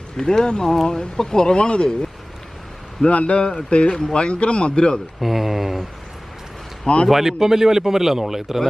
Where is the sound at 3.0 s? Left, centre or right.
Left.